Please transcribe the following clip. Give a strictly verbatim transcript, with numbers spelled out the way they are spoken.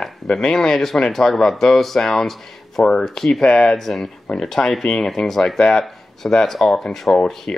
But mainly I just wanted to talk about those sounds for keypads and when you're typing and things like that. So that's all controlled here.